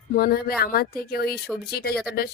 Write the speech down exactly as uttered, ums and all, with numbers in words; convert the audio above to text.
মনে হবে আমার থেকে ওই সবজিটা যতটা।